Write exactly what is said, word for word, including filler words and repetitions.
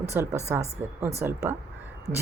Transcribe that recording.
ಒಂದು ಸ್ವಲ್ಪ ಸಾಸಿವೆ, ಒಂದು ಸ್ವಲ್ಪ.